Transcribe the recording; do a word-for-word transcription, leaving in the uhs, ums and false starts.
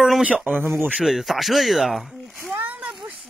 那么小呢？他们给我设计的，咋设计的啊？你装的不实。